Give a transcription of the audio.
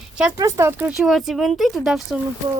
Сейчас просто откручу ці винти, туди всуну по.